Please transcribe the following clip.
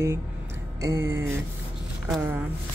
And